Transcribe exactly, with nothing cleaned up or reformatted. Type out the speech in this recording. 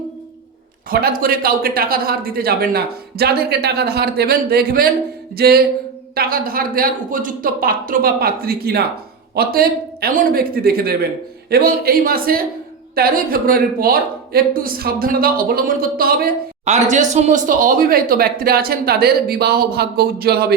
হঠাৎ করে কাউকে টাকা ধার দিতে যাবেন না। যাদেরকে টাকা ধার দেবেন, দেখবেন যে টাকা ধার দেওয়ার উপযুক্ত পাত্র বা পাত্রী কিনা, অতএব এমন ব্যক্তি দেখে দেবেন। এবং এই মাসে তেরোই ফেব্রুয়ারির পর একটু সাবধানতা অবলম্বন করতে হবে। আর যে সমস্ত অবিবাহিত ব্যক্তিরা আছেন তাদের বিবাহ ভাগ্য উজ্জ্বল হবে।